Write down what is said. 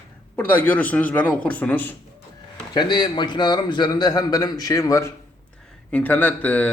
Burada görürsünüz, beni okursunuz. Kendi makinelerim üzerinde hem benim şeyim var. İnternet.